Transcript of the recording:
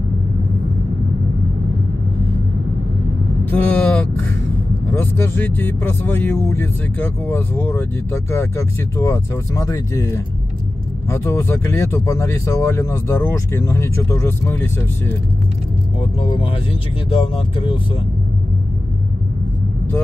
Так, расскажите и про свои улицы, как у вас в городе, такая, как ситуация. Вот смотрите, готовятся к лету, понарисовали у нас дорожки, но они что-то уже смылись все. Вот новый магазинчик недавно открылся.